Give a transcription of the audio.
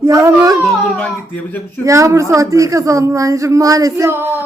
Yağmur. Dondurman gitti. Yapacak bir şey yok. Yağmur saati iyi kazandın anneciğim maalesef. Ya.